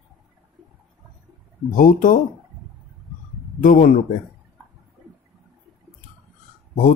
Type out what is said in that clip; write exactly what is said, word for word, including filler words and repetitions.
ভৌত দ্রবণ রূপে। ভৌত।